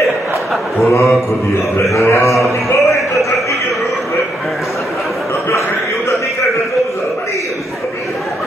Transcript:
Polako, dijete, polako. Govorim da čak ide u društvo. I onda ti kažeš da je to uzelo. Ma nije uzelo, nije.